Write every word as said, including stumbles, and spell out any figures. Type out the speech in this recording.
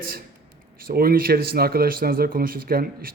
İşte oyun içerisinde arkadaşlarınızla konuşurken işte.